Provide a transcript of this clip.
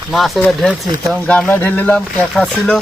মাছ এবার ঢেলছি, তখন গামলা ঢেলে নিলাম, ক্যাঁকড়া ছিল।